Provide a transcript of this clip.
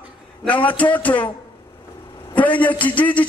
Na watoto kwenye kijiji.